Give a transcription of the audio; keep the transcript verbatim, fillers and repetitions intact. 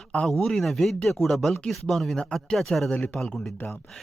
ಆ ಊರಿನ ವೈದ್ಯ ಕೂಡ ಬಲ್ಕೀಸ್ ಬಾನುವಿನ ಅತ್ಯಾಚಾರದಲ್ಲಿ ಪಾಲ್ಗೊಂಡಿದ್ದ.